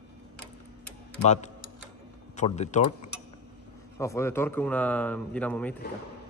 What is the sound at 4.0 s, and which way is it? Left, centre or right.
Speech, centre.